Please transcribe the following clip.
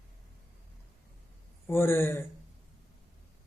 ஒரு.